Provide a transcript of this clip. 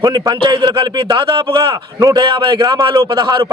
కొన్ని పంచాయతీలు కలిపి దాదాపుగా 150 గ్రామాలు, 16.